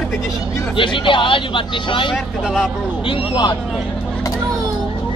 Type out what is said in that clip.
10 birre. 10 birre, oggi partecipai offerte dalla Proloco. In 4.